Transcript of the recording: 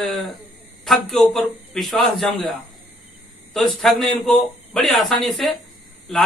ठग के ऊपर विश्वास जम गया। तो इस ठग ने इनको बड़ी आसानी से।